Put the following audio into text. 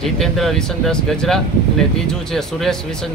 જીતેન્દ્ર વિસનદાસ ગજરા અને ત્રીજું છે સુરેશ વિસન.